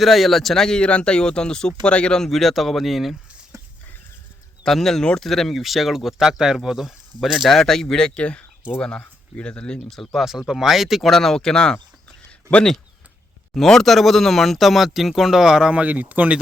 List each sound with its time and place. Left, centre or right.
0.0 s speech: centre
4.6 s speech: centre
9.9 s speech: centre
13.5 s speech: centre; by 16.4 s right